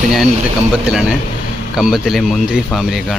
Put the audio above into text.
ഞാൻ ഇത് കമ്പത്തിലാണ്, കമ്പത്തിലെ മുന്തിരി ഫാമിലേക്കാണ്.